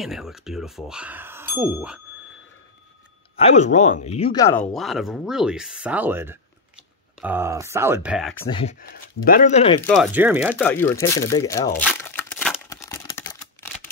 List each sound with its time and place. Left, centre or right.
0.0 s speech: centre
3.3 s speech: left; by 8.5 s centre
8.5 s speech: centre
9.8 s speech: centre
10.5 s speech: centre
11.8 s crumpling: centre